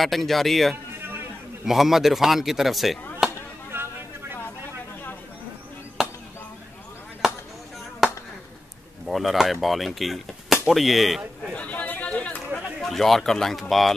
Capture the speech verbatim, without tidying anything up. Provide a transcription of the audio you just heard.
Batting जारी है मोहम्मद इरफान की तरफ से। बॉलर आए बॉलिंग की और ये yorker length ball.